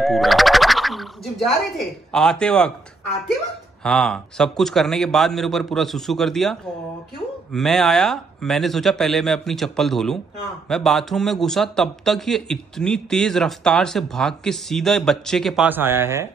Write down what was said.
पूरा। जब जा रहे थे? आते वक्त। आते वक्त? हाँ, सब कुछ करने के बाद मेरे ऊपर पूरा सुसु कर दिया। क्यों? मैं आया, मैंने सोचा पहले मैं अपनी चप्पल धो लूं। हाँ। मैं बाथरूम में घुसा, तब तक ये इतनी तेज रफ्तार से भाग के सीधा बच्चे के पास आया है।